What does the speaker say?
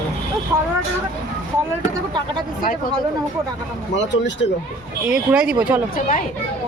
ওই ফলটা দেখো, টাকাটা বেশি, এটা ভালো না হোক টাকাটা। মালা 40 টাকা। এ ঘুরাই দিব, চলো।